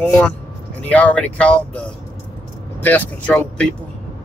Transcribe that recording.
Warm, and he already called the pest control people.